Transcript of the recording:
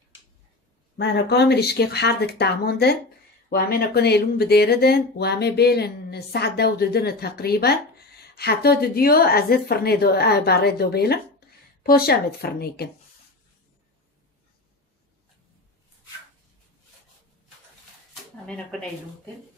Me naka mirîşkê xwe herdik tehmandin û em ê naka neylûn bidêridin û em ê bêlin saet dew didin teqrîben heta didiyo ez ê di firnê do berê do bêlim. Paşê em ê di firnê kin. Em ê naka neylûn kin.